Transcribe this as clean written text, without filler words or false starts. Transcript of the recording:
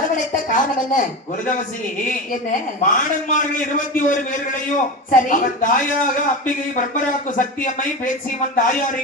வரவழைத்த காரணம் என்ன? குருதவசி, என்ன? மாடன்மார்கள் 21 பேர்களையும் சரி. அவர் தாயாக அம்பிகை பிரம்மராக்கு சக்தி அம்மை பேச்சியம்மன் தாயாரை.